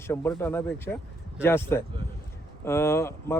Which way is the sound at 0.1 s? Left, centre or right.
Centre.